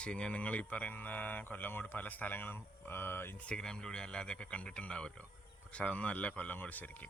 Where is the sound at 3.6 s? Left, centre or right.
Centre; by 7.0 s left.